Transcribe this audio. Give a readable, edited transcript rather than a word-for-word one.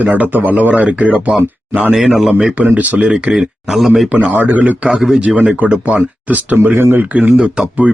நடத்த வல்லவராக இருக்கிறீரப்பா. நானே நல்ல மேய்ப்பன் என்று சொல்லியிருக்கிறேன். நல்ல மேய்ப்பன் ஆடுகளுக்காகவே ஜீவனை கொடுப்பான். துஷ்ட மிருகங்களுக்கு இருந்து தப்பு.